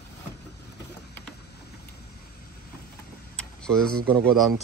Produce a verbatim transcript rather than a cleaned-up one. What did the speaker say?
So this is gonna go down.